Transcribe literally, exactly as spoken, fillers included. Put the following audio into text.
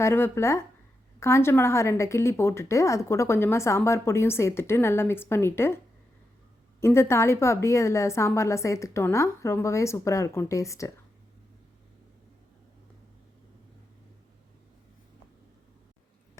கருவேப்பிலை, காஞ்ச மிளகா ரெண்டை கிள்ளி போட்டுட்டு அது கூட கொஞ்சமாக சாம்பார் பொடியும் சேர்த்துட்டு நல்லா மிக்ஸ் பண்ணிவிட்டு இந்த தாளிப்பை அப்படியே அதில் சாம்பாரில் சேர்த்துக்கிட்டோன்னா ரொம்பவே சூப்பராக இருக்கும் டேஸ்ட்டு.